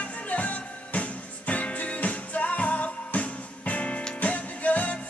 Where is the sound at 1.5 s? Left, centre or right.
Left.